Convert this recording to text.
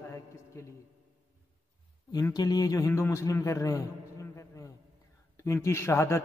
है किसके लिए? इनके लिए जो हिंदू मुस्लिम कर रहे हैं, तो इनकी शहादत।